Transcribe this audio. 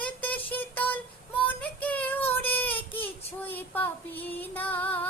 শীতল মনকে ওরে কিছুই পাবি না।